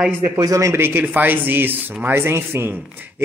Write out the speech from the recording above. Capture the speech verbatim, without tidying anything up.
Mas depois eu lembrei que ele faz isso, mas enfim.